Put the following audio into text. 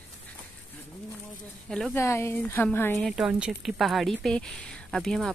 Hello guys, हम आए हैं टॉनशेफ की पहाड़ी पे। अभी हम।